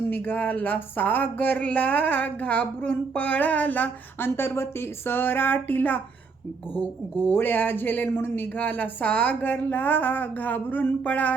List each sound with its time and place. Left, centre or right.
0.1 s speech: left
7.3 s speech: left